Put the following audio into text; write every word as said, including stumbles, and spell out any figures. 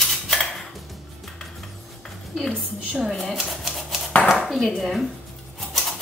Yarısını şöyle eledim.